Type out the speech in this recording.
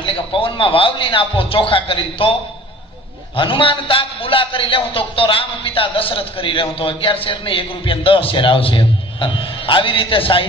એટલે કે પવનમાં વાવલીને આપો ચોખા કરીને તો હનુમાન તાત બોલા કરી લેવું તો રામ પિતા દશરથ કરી લેવું તો 11 શેર નહીં, 1 રૂપિયા 10 શેર આવશે. આવી રીતે સાહિત્ય.